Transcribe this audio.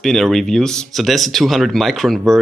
Spinner reviews. So there's a 200 micron